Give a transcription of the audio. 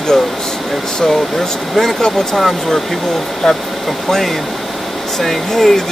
Goes. And so there's been a couple of times where people have complained saying, hey,